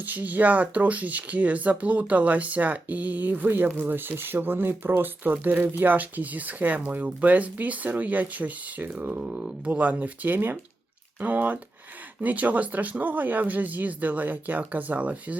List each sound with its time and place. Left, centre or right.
0.0 s speech: right